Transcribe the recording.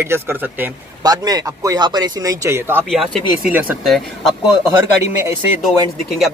Adjust कर सकते हैं। बाद में आपको यहाँ पर एसी नहीं चाहिए तो आप यहाँ से भी एसी ले सकते हैं। आपको हर गाड़ी में ऐसे दो वेंट्स दिखेंगे, आप।